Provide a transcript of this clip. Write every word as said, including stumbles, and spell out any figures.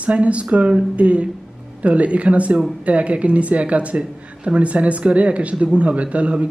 Sine square এ, তাহলে এখানে আছে এক, একের নিচে এক আছে, তার মানে সাইন স্কোয়ার এ একের সাথে গুণ হবে, তাহলে হবে।